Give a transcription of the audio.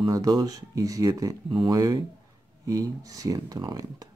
1, 2 y 7, 9 y 190.